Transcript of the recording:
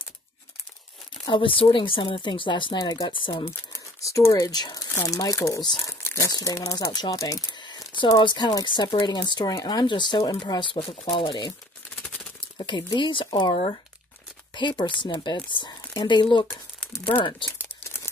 I was sorting some of the things last night. I got some storage from Michael's yesterday when I was out shopping. So I was kind of like separating and storing, and I'm just so impressed with the quality. Okay, these are paper snippets, and they look burnt.